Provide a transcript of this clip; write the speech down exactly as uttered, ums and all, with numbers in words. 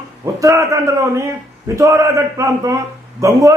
ఉత్తరాఖండ్లోని పితోరాగఢ్ ప్రాంతం గంగో.